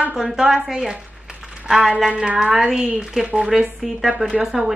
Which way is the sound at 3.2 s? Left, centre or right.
Right.